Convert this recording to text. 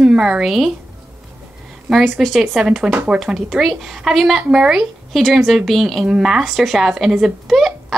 Murray. Murray squish date 7/24/23. Have you met Murray? He dreams of being a master chef and is a bit